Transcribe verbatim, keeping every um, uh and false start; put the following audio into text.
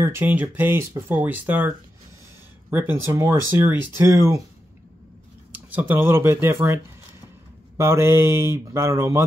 Change of pace before we start ripping some more Series two. Something a little bit different. About a, I don't know, month.